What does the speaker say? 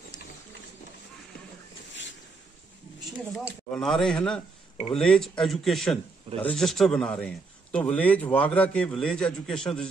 बना रहे हैं ना, village education register बना रहे हैं, तो विलेज वागरा के विलेज एजुकेशन।